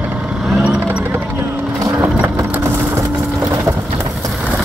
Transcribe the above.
Right on through. Here we go.